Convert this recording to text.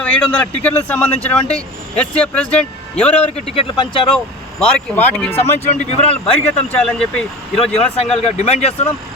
700 టికెట్లకు సంబంధించినటువంటి SA president ఎవరెవరికి టికెట్లు పంచారో వాటికి సంబంధించినటువంటి వివరాలు బహిర్గతం చేయాలని చెప్పి ఈరోజు యువజన సంఘాలుగా డిమాండ్ చేస్తున్నాం.